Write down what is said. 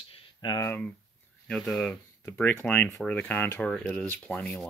You know, the brake line for the Contour, it is plenty long.